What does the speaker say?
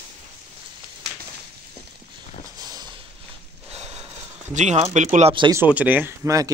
जी हाँ, बिल्कुल आप सही सोच रहे हैं। मैं।